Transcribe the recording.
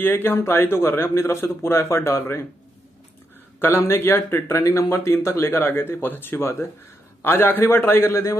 ये है कि हम ट्राई तो कर रहे हैं, अपनी तरफ से तो पूरा एफर्ट डाल रहे हैं। कल हमने किया, ट्रेंडिंग नंबर 3 तक लेकर आ गए थे, बहुत अच्छी बात है। आज आखिरी बार ट्राई कर लेते हैं।